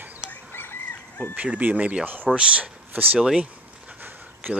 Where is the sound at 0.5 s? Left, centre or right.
Left.